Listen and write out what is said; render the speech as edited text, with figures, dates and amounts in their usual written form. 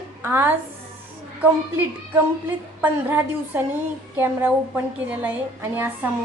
आज complete complete 15 दिवसांनी camera open केलेला आहे आणि असा.